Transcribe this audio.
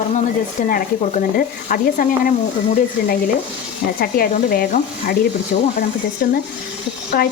തുറന്നൊന്ന് just ഒന്ന് ഇളക്കി കൊടുക്കുന്നുണ്ട്. അധിക സമയം അങ്ങനെ മൂടി വെച്ചിട്ടുണ്ടെങ്കിൽ ചട്ടി ആയതുകൊണ്ട് വേഗം അടിയിൽ പിടിച്ചു പോകും. അപ്പോൾ നമുക്ക് ജസ്റ്റ് ഒന്ന് കുക്കായി.